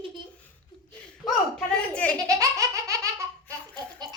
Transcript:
ও, ঠান্ডা লাগছে।